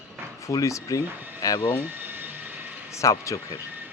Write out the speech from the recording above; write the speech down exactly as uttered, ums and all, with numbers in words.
ফুল spring এবং সাপ চোখের।